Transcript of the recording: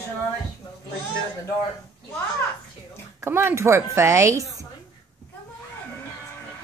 On it. We can do it in the dark. Come on, Twerp Face. Come on.